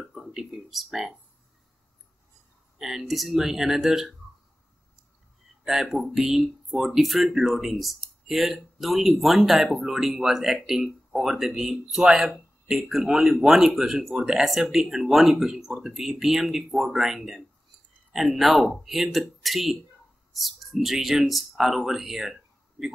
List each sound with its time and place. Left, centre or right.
0.0 s speech: centre
2.8 s speech: centre
5.6 s speech: centre